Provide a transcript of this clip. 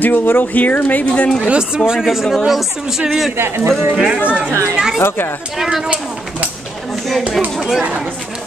Do a little here, maybe then explore and go to the lower. Okay.